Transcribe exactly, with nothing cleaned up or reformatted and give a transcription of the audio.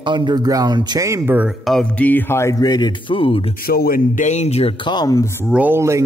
Underground chamber of dehydrated food, so when danger comes rolling